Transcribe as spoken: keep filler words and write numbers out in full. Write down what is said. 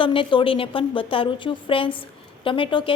તમને તોડીને પણ બતાડું છું. Friends, tomato.